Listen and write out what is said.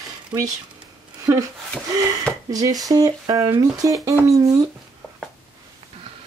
Oui. J'ai fait Mickey et Minnie.